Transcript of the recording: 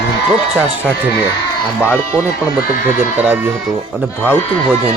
મંત્રોચ્ચાર સાથે મેં આ બાળકોને પણ બટુક ભોજન કરાવ્યું હતું અને ભાવતું ભોજન.